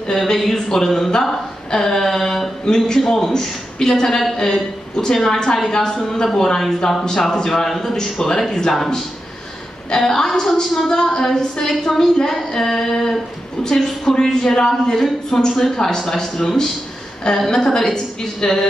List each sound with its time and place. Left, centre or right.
0.1 s speech: centre
8.7 s speech: centre
9.8 s a woman's voice: centre